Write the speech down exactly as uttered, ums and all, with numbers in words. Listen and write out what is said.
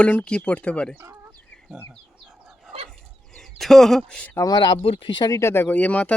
বলুন কি পড়তে পারে। তো আমার আব্বুর ফিশারিটা দেখো, এ মাথা।